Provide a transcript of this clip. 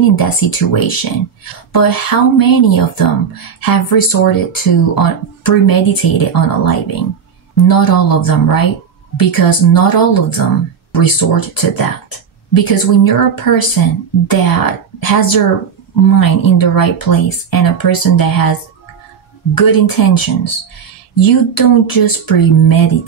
In that situation. But how many of them have resorted to premeditated unaliving? Not all of them, right? Because not all of them resort to that. Because when you're a person that has their mind in the right place and a person that has good intentions, you don't just premeditate.